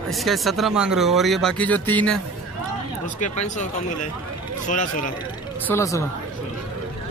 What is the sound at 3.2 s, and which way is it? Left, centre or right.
Speech, left.